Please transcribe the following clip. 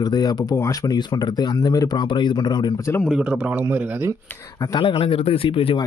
அப்பப்போ வாஷ் பண்ணி யூஸ் பண்ணுறது, அந்தமாரி ப்ராப்பராக இது பண்ணுறோம் அப்படின்னு பட்சத்தில் முடி கொட்டுற ப்ராப்ளமும் இருக்காது. தலை கலைஞ்சிறதுக்கு சீப்பு வச்சு.